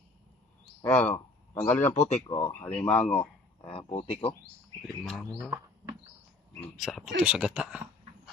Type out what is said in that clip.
Ayan oh. Tanggalin ang putik oh. Alimango. Ayan, putik oh. Limango. Sarap dito sa gata.